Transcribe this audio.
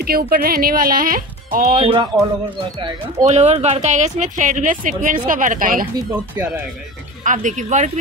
के ऊपर रहने वाला है और पूरा all over work आएगा। All over work आएगा, इसमें thread plus sequence का वर्क आएगा। भी बहुत प्यारा आएगा, आप देखिए वर्क।